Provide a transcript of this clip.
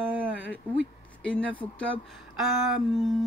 8 et 9 octobre à